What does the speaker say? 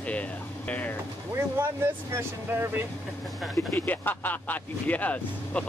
Yeah. There. We won this fishing derby. Yeah, I guess.